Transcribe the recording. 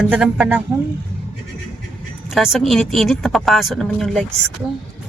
Ganda ng panahon. Kaso ang init-init, napapasok naman yung legs ko.